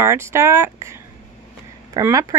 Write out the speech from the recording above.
Cardstock from my